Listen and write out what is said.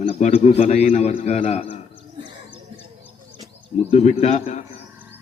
మన బడుగు బలహీన వర్గాల ముద్దుబిడ్డ.